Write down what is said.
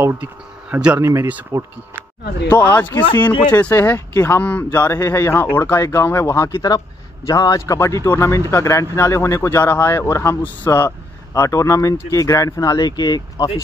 The journey मेरी support की। तो आज की सीन कुछ ऐसे है कि हम जा रहे हैं यहाँ ओड़का एक गांव है वहाँ की तरफ, जहाँ आज कबड्डी टूर्नामेंट का ग्रैंड फिनाले होने को जा रहा है और हम उस टूर्नामेंट के ग्रैंड फिनाले के।